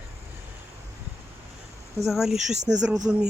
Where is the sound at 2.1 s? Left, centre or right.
Centre.